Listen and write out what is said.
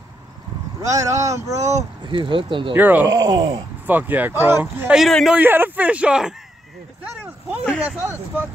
Right on, bro. He hooked him though. You're a fuck yeah, Crow. Fuck yeah. Hey, you didn't know you had a fish on. He said it was pulling. I saw this fuck.